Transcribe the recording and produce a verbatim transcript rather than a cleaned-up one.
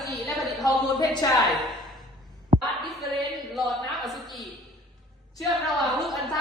จิและผลิตฮอร์โมนเพศชาย Vas deferens หลอดน้ำอสุจิ เชื่อมระหว่างลูกอัณฑะ